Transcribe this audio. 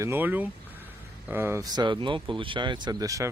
Лінолеум, все одно виходить дешевше.